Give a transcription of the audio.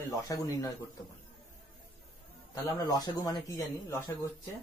লসাগু নির্ণয় করতে বলে। তাহলে আমরা লসাগু মানে কি জানি? লসাগু হচ্ছে